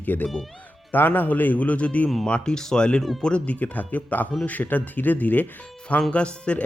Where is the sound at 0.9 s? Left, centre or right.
Left.